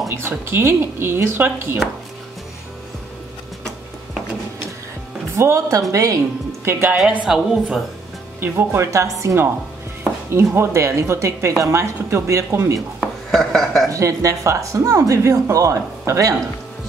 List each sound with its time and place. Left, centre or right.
0.1 s speech: right
5.3 s speech: right
6.6 s a woman's voice: right
7.2 s speech: centre
8.4 s speech: right
13.3 s speech: centre
13.8 s speech: right